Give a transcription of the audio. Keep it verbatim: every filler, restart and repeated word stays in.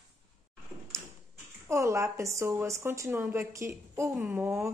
Olá, pessoas! Continuando aqui o